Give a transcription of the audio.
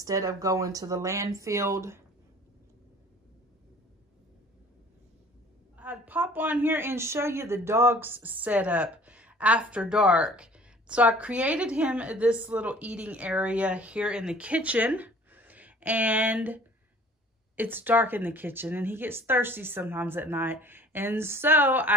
Instead of going to the landfill. I'd pop on here and show you the dog's setup after dark. So I created him this little eating area here in the kitchen, and it's dark in the kitchen and he gets thirsty sometimes at night. And so I